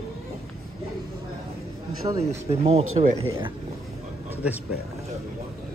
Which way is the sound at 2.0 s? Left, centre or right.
Centre.